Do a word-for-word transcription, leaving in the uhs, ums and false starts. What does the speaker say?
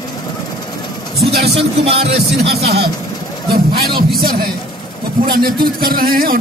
सुदर्शन कुमार सिन्हा साहब जो fire officer है, वो पूरा नेतृत्व कर रहे हैं। और।